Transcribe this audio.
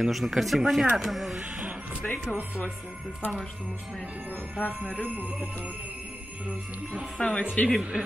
Мне нужны картинки. Это понятно, малыш. Стейк и лосось. Это самое, что можно найти. Красная рыба, вот это вот розовенькая. Это самое очевидное.